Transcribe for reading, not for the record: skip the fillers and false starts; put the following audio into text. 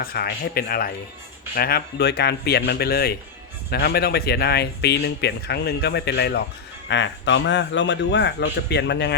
ขายให้เป็นอะไร นะครับ โดยการเปลี่ยนมันไปเลย นะครับ ไม่ต้องไปเสียดายปีหนึ่งเปลี่ยนครั้งหนึ่งก็ไม่เป็นไรหรอก ต่อมาเรามาดูว่าเราจะเปลี่ยนมันยังไง